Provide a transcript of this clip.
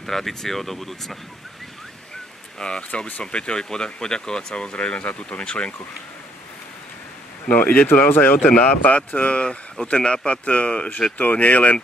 Tradíciou do budúcna. A chcel by som Peťovi poďakovať samozrejme za túto myšlienku. No, ide tu naozaj o ten nápad, že to nie je len